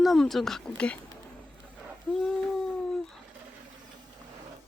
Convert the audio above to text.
나무 좀 갖고 게.